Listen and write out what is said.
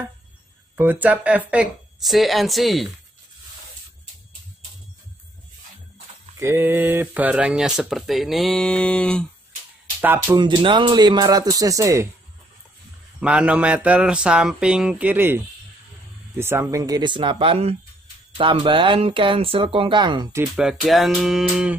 Bocap FX CNC. Oke, barangnya seperti ini. Tabung jenong 500 cc. Manometer samping kiri. Di samping kiri senapan. Tambahan cancel kongkang di bagian.